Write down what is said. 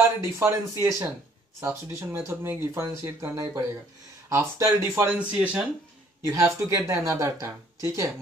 Differentiation, substitution method में differentiate करना ही पड़ेगा। After differentiation you have to get the another term, ठीक है।